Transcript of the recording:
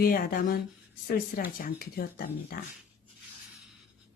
아담은 쓸쓸하지 않게 되었답니다.